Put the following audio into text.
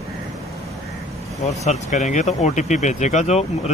और सर्च करेंगे तो OTP भेजेगा जो।